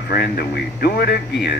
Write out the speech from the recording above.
Friend, do we do it again.